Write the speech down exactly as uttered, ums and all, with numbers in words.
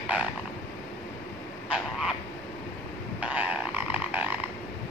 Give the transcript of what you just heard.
(no speech)